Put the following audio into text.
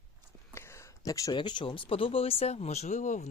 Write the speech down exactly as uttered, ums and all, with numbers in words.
Так що, якщо вам сподобалося, можливо, в